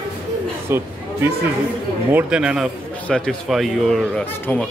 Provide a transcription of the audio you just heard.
So this is more than enough to satisfy your stomach.